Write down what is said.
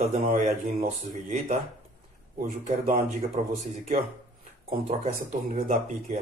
Tá dando uma olhadinha nos nossos vídeos aí, tá? Hoje eu quero dar uma dica pra vocês aqui, ó. Como trocar essa torneira da pia aqui.